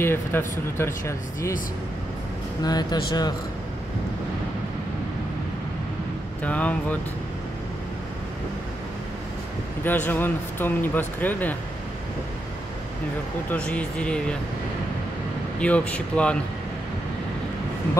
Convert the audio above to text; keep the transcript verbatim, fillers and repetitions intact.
Отовсюду торчат здесь, на этажах. Там вот. И даже вон в том небоскребе наверху тоже есть деревья. И общий план.